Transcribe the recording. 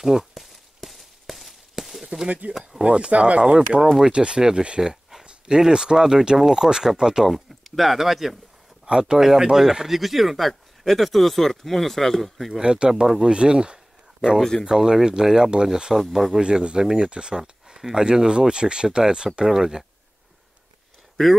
Ну, чтобы найти вот, а вы пробуйте следующее. Или складывайте в лукошко потом. Да, давайте. А то я боюсь. Продегустируем. Так, это что за сорт? Можно сразу его? Это баргузин. Баргузин. Колоновидная яблоня, сорт баргузин, знаменитый сорт. Один из лучших считается в природе.